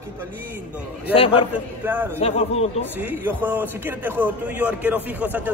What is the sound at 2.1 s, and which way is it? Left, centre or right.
Speech, centre.